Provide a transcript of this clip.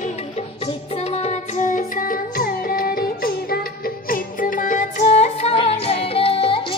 हेच माझं सांगण रे देवा, हेच माझं सांगण.